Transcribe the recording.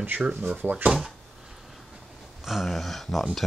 Shirt in the reflection. Not intended.